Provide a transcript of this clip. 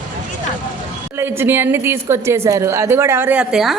ఇచ్చినవి అన్ని తీసుకొచ్చేసారు. అది కూడా ఎవరి అత్తయ్య?